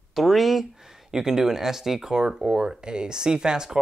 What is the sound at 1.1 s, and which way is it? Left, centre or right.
Speech, centre.